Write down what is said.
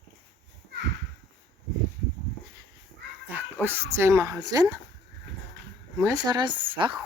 Так, ось цей магазин. Ми зараз заходимо.